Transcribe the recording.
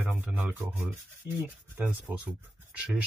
Ten alkohol i w ten sposób czyszczę.